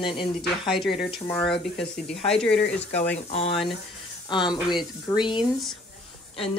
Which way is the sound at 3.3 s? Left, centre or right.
Left.